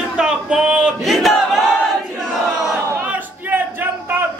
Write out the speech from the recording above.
जिंदाबाद जिंदाबाद। राष्ट्रीय जनता।